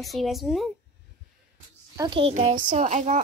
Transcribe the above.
See you guys in then. Okay guys, so I got